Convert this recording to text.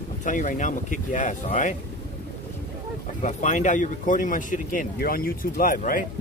I'm telling you right now, I'm gonna kick your ass, all right? If I find out you're recording my shit again, you're on YouTube Live, right?